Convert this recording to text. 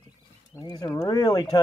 These are really